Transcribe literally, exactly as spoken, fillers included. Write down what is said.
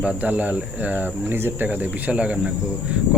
বা দালাল নিজের টাকা দিয়ে ভিসা লাগান লাগবো।